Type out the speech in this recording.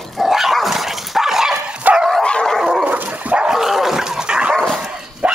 (no speech)